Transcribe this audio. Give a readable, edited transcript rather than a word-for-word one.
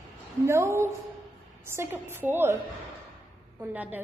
No second floor on that.